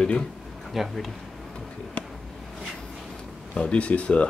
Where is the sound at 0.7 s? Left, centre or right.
Centre.